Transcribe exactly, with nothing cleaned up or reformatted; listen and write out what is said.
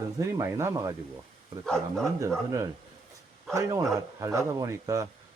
전선이 많이 남아 가지고, 그래서 남는 전선을 활용을 하려다 보니까.